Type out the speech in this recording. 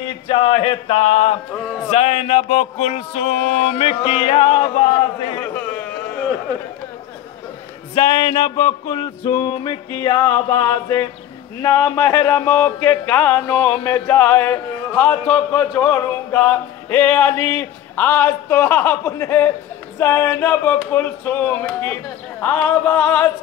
चाहता ज़ैनब कुलसूम की आवाज़ें, ज़ैनब कुलसूम की आवाज़ें ना महरमों के कानों में जाए, हाथों को जोड़ूंगा। ए अली, आज तो आपने ज़ैनब कुलसूम की आवाज़।